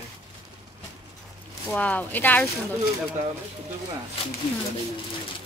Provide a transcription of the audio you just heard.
Wow, এটা আরো সুন্দর।